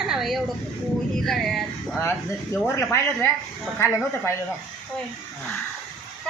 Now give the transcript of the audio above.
ना एवढं कुकू ही गळ्यात. हा, नाही, ते वरलं पाहिलं तुया, पण खाल्लं नव्हतं पाहिलं ना. होय. हा.